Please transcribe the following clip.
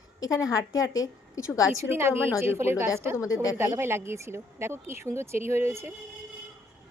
এখানে হাঁটতে হাঁটতে কিছু গাছের উপর আমার নজর পড়লো, দেখো তোমাদের দেখাই। দাদাভাই লাগিয়েছিল, দেখো কি সুন্দর চেরি হয়ে রয়েছে।